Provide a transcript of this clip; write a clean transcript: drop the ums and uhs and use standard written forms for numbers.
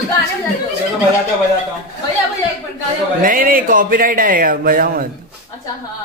गाने बजा दो। चलो बजाता हूँ। भैया भैया एक मिनट गाने। नहीं नहीं, कॉपीराइट आएगा, बजाओ मत। अच्छा हाँ।